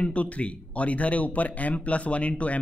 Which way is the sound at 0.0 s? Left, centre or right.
Left.